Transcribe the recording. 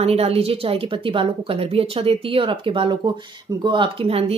पानी डाल लीजिए। चाय की पत्ती बालों को कलर भी अच्छा देती है और आपके बालों को आपकी मेहंदी।